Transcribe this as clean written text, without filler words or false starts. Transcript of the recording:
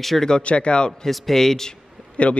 Make sure to go check out his page. It'll be